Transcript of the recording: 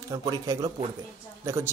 কারণ পরীক্ষা এগুলো পড়বে। দেখো।